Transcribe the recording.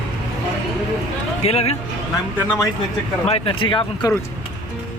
गेलं का? नाही, त्यांना माहित नाही, चेक करा. माहित नाही, ठीक आहे, आपण करूच.